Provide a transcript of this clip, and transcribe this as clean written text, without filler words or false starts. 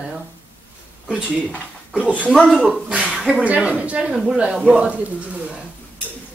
그렇지. 그리고 순간적으로 탁 해버리면 잘리면 몰라요. 몰라. 뭐가 어떻게 된지 몰라요.